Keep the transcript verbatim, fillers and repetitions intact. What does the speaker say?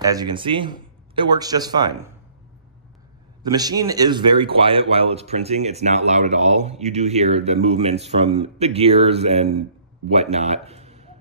As you can see, it works just fine. The machine is very quiet while it's printing. It's not loud at all. You do hear the movements from the gears and whatnot.